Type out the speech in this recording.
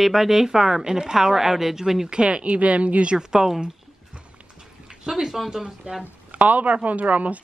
Day by day farm in a power outage when you can't even use your phone. Sophie's phone's almost dead. All of our phones are almost